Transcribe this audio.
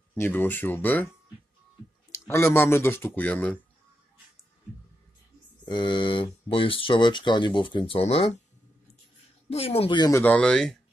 Nie było śruby. Ale mamy, dosztukujemy. Bo jest strzałeczka, a nie było wkręcone. No i montujemy dalej.